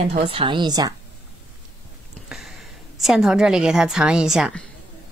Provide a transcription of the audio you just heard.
线头藏一下，线头这里给它藏一下。